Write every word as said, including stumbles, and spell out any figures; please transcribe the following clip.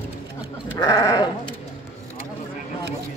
(no speech)